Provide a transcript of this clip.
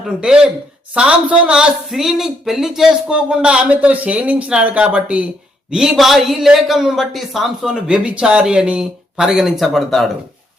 అంటే సాంసోను ఆ స్త్రీని పెళ్లి చేసుకోకుండా ఆమెతో శయనించినాడు కాబట్టి ఈ లేఖను బట్టి సాంసోను వ్యభిచారి అని పరిగణించబడతాడు.